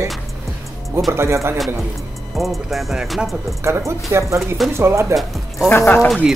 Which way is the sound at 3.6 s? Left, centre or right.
Right.